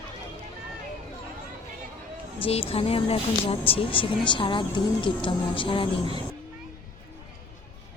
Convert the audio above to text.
যেইখানে আমরা এখন যাচ্ছি সেখানে সারা দিন কীর্তন হয়, সারাদিন।